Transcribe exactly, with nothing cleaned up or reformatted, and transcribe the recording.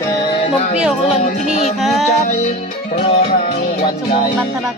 นมเปรี้ยวของเราอยู่ที่นี่ครับ เพราะรางวัล ชั่วโมงนันทนา